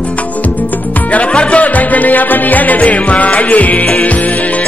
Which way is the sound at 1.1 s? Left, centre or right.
Left.